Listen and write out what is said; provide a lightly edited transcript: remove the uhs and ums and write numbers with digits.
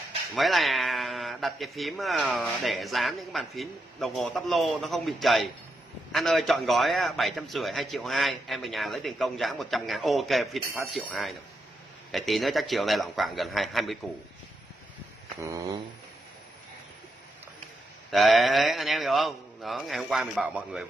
Mới là đặt cái phím để dán những cái bàn phím đồng hồ tắp lô nó không bị chảy. Anh ơi chọn gói 750 hay 1,2 triệu, em về nhà lấy tiền công giá 100.000. Ok, phịt phát 1,2 triệu rồi. Cái tí nữa chắc chiều này là khoảng gần 20 củ. Ừ. Đấy, anh em hiểu không? Đó, ngày hôm qua mình bảo mọi người.